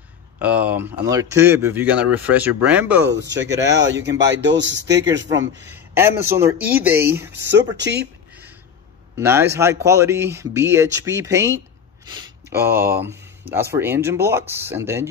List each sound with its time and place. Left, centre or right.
0.4 s speech: centre
3.1 s a man's voice: right
6.3 s speech: centre
7.8 s a man's voice: right
9.1 s speech: centre